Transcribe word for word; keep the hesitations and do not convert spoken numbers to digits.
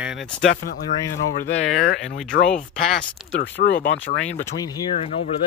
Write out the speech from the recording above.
And it's definitely raining over there, and we drove past or through a bunch of rain between here and over there.